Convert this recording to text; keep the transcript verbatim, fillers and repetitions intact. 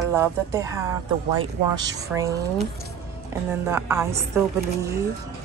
I love that they have the whitewash frame and then the I Still Believe.